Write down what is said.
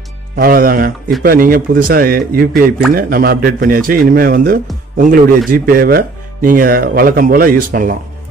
அவ்வளோதாங்க. இப்போ நீங்கள் புதுசாக யூபிஐ பின்னு நம்ம அப்டேட் பண்ணியாச்சு. இனிமேல் வந்து உங்களுடைய ஜிபேவை நீங்கள் வழக்கம் போல் யூஸ் பண்ணலாம்.